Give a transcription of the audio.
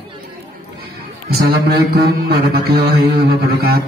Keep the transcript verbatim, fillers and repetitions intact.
Assalamualaikum warahmatullahi wabarakatuh.